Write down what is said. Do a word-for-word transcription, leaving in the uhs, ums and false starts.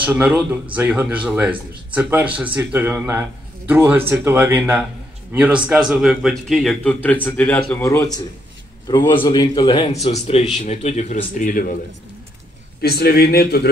Народу за його незалежність. Це Перша світова війна, Друга світова війна. Мені розказували батьки, як тут в тридцять дев'ятому році привозили інтелігенцію з Стрийщини, тут їх розстрілювали. Після війни тут